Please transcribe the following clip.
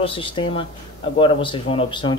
O sistema, agora vocês vão na opção.